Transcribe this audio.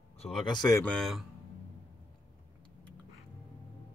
So like I said, man,